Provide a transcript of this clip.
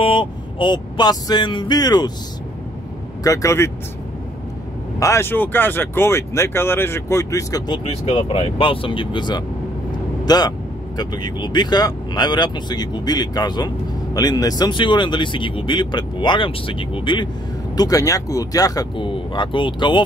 Опасен вирус. Какъв вид? Ай, ще го кажа, COVID, нека да реже който иска, каквото иска да прави. Бал съм ги в газа. Да, като ги глобиха, най-вероятно са ги глобили, казвам. Нали, не съм сигурен дали са ги глобили, предполагам, че са ги глобили. Тук някой от тях, ако е от Калоф,